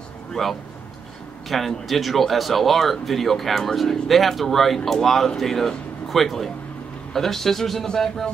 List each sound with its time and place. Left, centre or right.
0.4 s speech: centre